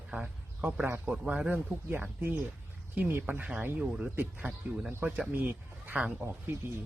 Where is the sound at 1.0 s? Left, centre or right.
Centre.